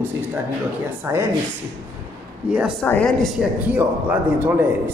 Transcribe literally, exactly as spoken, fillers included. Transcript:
Você está vendo aqui essa hélice, e essa hélice aqui, ó, lá dentro, olha a hélice.